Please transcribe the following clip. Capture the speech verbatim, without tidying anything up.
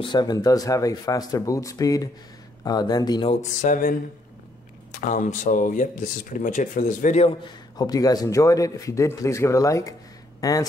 seven does have a faster boot speed uh, than the Note seven. Um, so yep, this is pretty much it for this video. Hope you guys enjoyed it. If you did, please give it a like and